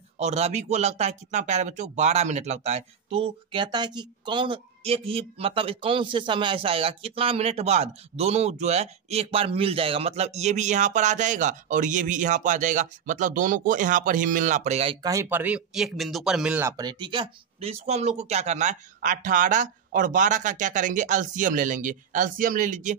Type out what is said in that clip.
और रवि को लगता है कितना प्यारे बच्चों, 12 मिनट लगता है। तो कहता है कि कौन एक ही मतलब कौन से समय ऐसा आएगा, कितना मिनट बाद दोनों जो है एक बार मिल जाएगा, मतलब ये भी यहाँ पर आ जाएगा और ये भी यहाँ पर आ जाएगा, मतलब दोनों को यहाँ पर ही मिलना पड़ेगा, कहीं पर भी एक बिंदु पर मिलना पड़े, ठीक है। तो इसको हम लोग को क्या करना है, 18 और 12 का क्या करेंगे, एलसीएम ले लेंगे। एलसीएम ले लीजिए।